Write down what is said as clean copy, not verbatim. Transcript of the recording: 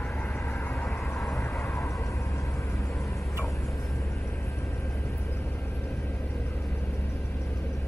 No.